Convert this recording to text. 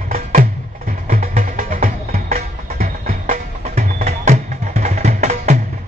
(no speech)